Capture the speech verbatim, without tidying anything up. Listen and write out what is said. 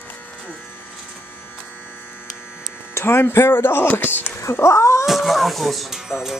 Time paradox! Ah! My uncle's.